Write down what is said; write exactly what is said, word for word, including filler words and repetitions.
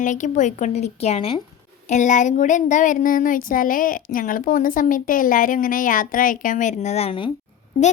പോയിക്കൊണ്ടിരിക്കുകയാണ്. എല്ലാവരും കൂടെ എന്താ വരുന്നതെന്ന് വെച്ചാൽ, ഞങ്ങൾ പോകുന്ന സമയത്ത് എല്ലാവരും ഇങ്ങനെ യാത്ര അയക്കാൻ വരുന്നതാണ്. ഇത്.